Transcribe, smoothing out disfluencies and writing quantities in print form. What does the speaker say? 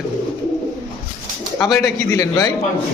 আবার এটা কি দিলেন ভাই?